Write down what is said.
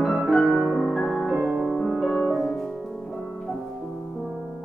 (no speech)